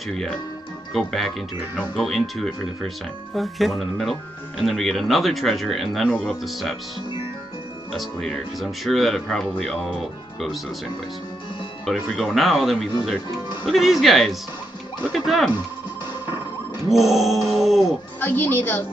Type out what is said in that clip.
To yet. Go back into it. No, go into it for the first time. Okay. The one in the middle. And then we get another treasure, and then we'll go up the steps. Escalator, because I'm sure that it probably all goes to the same place. But if we go now, then we lose our... Look at these guys! Look at them! Whoa! Oh, you need those.